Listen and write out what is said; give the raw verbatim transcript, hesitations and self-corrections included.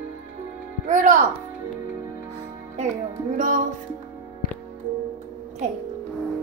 Rudolph. There you go, Rudolph. Okay.